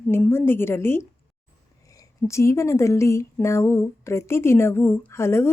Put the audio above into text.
ನಿಮ್ಮೊಂದಿಗಿರಲಿ. ಜೀವನದಲ್ಲಿ ನಾವು ಪ್ರತಿದಿನವೂ ಹಲವು.